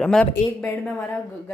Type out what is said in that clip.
मतलब एक बेड में हमारा।